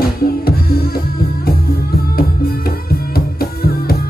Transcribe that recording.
(no speech)